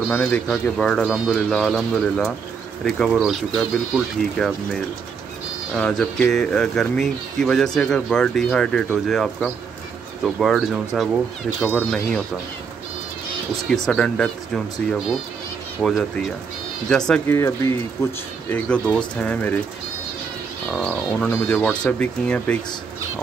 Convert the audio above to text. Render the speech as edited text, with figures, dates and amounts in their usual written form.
मैंने देखा कि बर्ड अल्हम्दुलिल्लाह अल्हम्दुलिल्लाह रिकवर हो चुका है, बिल्कुल ठीक है अब मेल। जबकि गर्मी की वजह से अगर बर्ड डिहाइड्रेट हो जाए आपका, तो बर्ड जो सा है वो रिकवर नहीं होता, उसकी सडन डेथ जो सी है वो हो जाती है। जैसा कि अभी कुछ एक दो दोस्त हैं मेरे, उन्होंने मुझे व्हाट्सएप भी की हैं पिक्स।